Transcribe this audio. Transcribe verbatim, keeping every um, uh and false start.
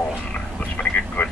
Let's make it good.